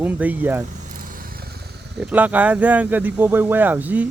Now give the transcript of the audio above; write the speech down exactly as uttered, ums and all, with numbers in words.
ગુમ થઈ ગયા. એટલા કાયા થયા કે દીપોભાઈ ઓય આવશી.